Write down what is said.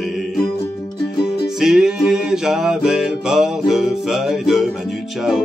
Si j'avais le portefeuille de Manu Chao.